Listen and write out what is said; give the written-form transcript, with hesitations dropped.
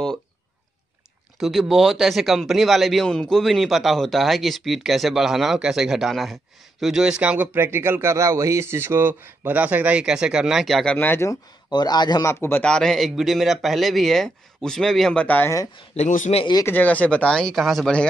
क्योंकि बहुत ऐसे कंपनी वाले भी हैं, उनको भी नहीं पता होता है कि स्पीड कैसे बढ़ाना और कैसे घटाना है। तो जो इस काम को प्रैक्टिकल कर रहा है वही इस चीज़ को बता सकता है कि कैसे करना है, क्या करना है जो। और आज हम आपको बता रहे हैं, एक वीडियो मेरा पहले भी है उसमें भी हम बताए हैं, लेकिन उसमें एक जगह से बताएं कि कहाँ से बढ़ेगा।